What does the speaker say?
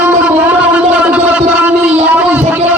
300 అడుగుల దూరాన్ని 50 సెకండ్ల.